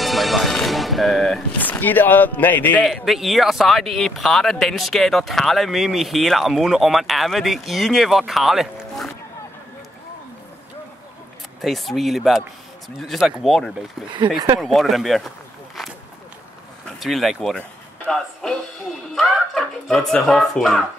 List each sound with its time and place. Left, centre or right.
0.0 s speech: centre
1.6 s speech: left
2.8 s speech: centre
11.6 s speech: centre